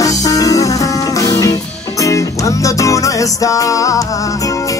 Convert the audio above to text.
Cuando tú no estás.